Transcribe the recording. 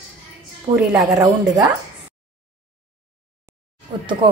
పూరీలాగా రౌండ్గా ఒత్తుకో.